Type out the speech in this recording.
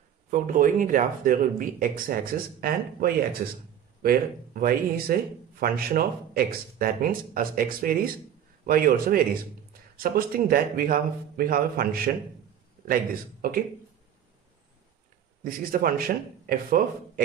For drawing a graph, there will be x-axis and y-axis, where y is a function of x. That means as x varies, y also varies. Suppose think that we have a function like this. Okay, this is the function f of